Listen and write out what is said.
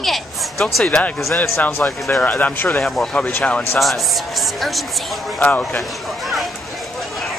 It. Don't say that, because then it sounds like they're. I'm sure they have more puppy chow inside. Urgency. Oh, okay.